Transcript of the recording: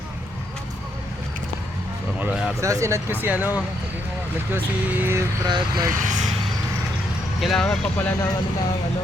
So, wala yata Sa sinad ko si ano, inad ko si Brad Nards. Kailangan pa pala ng ano.